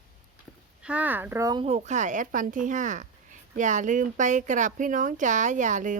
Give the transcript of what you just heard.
5 รอง 6 ค่ะ แอดฟันที่ 5 อย่าลืมไปกลับพี่น้องจ๋าอย่าลืม